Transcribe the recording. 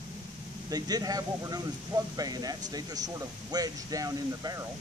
They did have what were known as plug bayonets. They just sort of wedged down in the barrel.